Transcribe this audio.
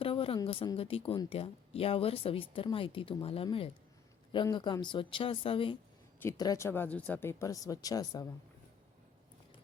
व रंगसंगती कोणत्या यावर सविस्तर माहिती तुम्हाला मिळेल. रंगकाम स्वच्छ असावे. चित्राच्या बाजूचा पेपर स्वच्छ असावा.